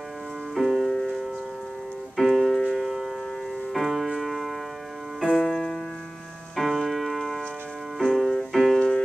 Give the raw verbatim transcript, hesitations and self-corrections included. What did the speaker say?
(no speech)